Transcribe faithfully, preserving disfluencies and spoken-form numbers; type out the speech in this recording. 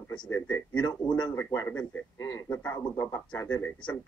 Presidente. Yun ang unang requirement eh, Mm. na tao magba-back channel eh. Isang